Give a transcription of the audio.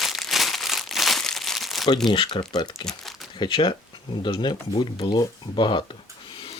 Одні шкарпетки. Хоча должны бути було багато.